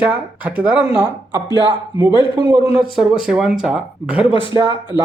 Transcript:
खातेदारांना आपल्या मोबाईल फोनवरूनच सर्व सेवांचा घरबसल्या.